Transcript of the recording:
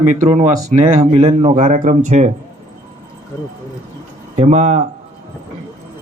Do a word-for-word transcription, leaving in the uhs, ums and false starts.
મિત્રોનું આ સ્નેહ મિલનનો કાર્યક્રમ છે, એમાં.